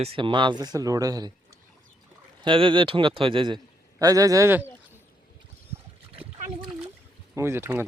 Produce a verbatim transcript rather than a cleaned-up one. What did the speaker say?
মাছ দেখছে লোড়ে হারে। হ্যাঁ, যে যে ঠোঙ্গা থয়, যে যে এই যে এই যে এই যে ওই যে ঠোঙ্গা।